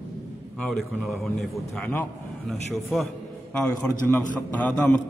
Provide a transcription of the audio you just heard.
هاوليك وين راهو ال niveau تاعنا، هنا نشوفوه، هاو يخرج لنا الخط هذا من.